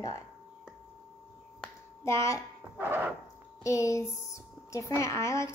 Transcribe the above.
Dot. That is different. I like